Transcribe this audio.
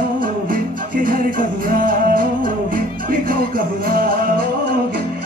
आओगे, कि घर कब आओगे, लिखो कब आओगे।